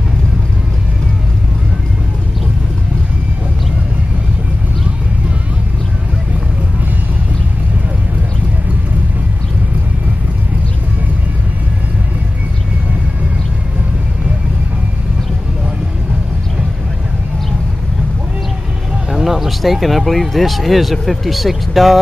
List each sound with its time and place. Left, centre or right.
19.0 s speech: centre